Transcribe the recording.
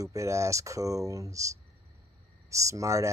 Stupid ass coons. Smart.